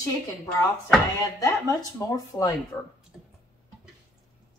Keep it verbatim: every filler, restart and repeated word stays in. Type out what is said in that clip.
Chicken broth to add that much more flavor.